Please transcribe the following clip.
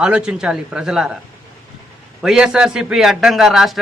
ఆలోచించాలి ప్రజలారా. వైఎస్ఆర్సీపీ అడ్డంగా రాష్ట్ర.